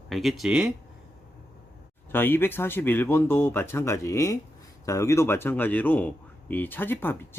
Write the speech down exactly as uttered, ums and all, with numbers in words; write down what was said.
알겠지? 자, 이백사십일 번도 마찬가지. 자, 여기도 마찬가지로 이 차집합 있지?